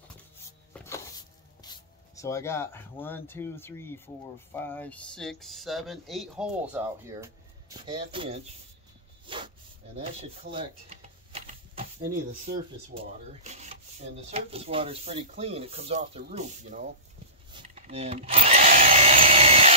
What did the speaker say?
So I got 1, 2, 3, 4, 5, 6, 7, 8 holes out here, half inch, and that should collect any of the surface water. And the surface water is pretty clean. It comes off the roof, you know. And